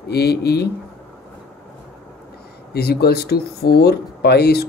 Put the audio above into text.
AE is equals to 4 pi.